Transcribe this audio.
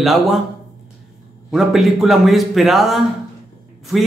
El agua, una película muy esperada. Fui